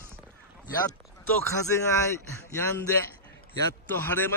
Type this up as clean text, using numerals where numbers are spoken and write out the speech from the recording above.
やっと風が止んで、やっと晴れま。